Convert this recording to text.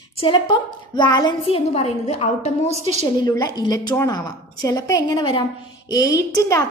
ചിലപ്പം വാലൻസി എന്ന് പറയുന്നത് ഔട്ടർമോസ്റ്റ് ഷെല്ലിലുള്ള ഇലക്ട്രോൺ ആവാം. ചിലപ്പോൾ എങ്ങനെ വരാം? 8-ന്റെ.